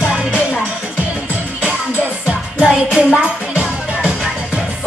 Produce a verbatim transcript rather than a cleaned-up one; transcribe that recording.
너의 그 말 안 됐어. 너의 그 말.